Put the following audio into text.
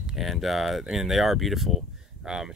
And I mean, they are beautiful.